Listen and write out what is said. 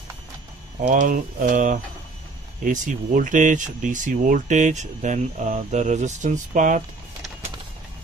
All AC voltage, DC voltage, then the resistance part.